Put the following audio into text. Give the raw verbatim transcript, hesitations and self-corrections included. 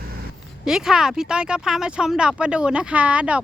นี่ค่ะ พี่ต้อยก็พามาชมดอกประดู่นะคะ ดอก